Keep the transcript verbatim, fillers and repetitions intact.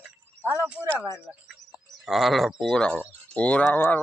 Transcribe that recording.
હાલો પૂરા વારવા. હાલો પૂરા પૂરા.